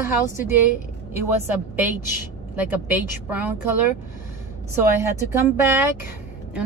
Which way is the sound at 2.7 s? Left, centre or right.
Centre.